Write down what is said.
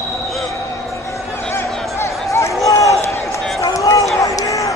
Stay low! Stay low right here!